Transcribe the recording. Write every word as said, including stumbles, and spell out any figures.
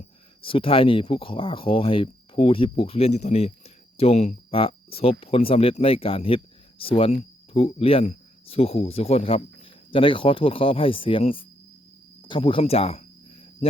สุดท้ายนี้ผู้ขอขอให้ผู้ที่ปลูกทุเรียนอยู่ตอนนี้ จงประสบผลสำเร็จในการเฮ็ดสวนทุเรียนสู่ขู่สู่คนครับจังไดก็ขอโทษขออภัยเสียง คำพูดคำจา